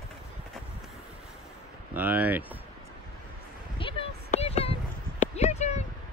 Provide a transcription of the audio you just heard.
Nice. Your turn. Your turn.